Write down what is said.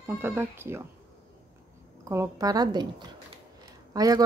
Ponta daqui, ó. Coloco para dentro. Aí, agora,